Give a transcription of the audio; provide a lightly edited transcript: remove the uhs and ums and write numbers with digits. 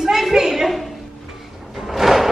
Vem, filha.